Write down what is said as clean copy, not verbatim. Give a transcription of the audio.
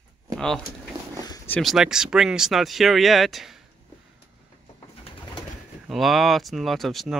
Well, seems like spring's not here yet. Lots and lots of snow.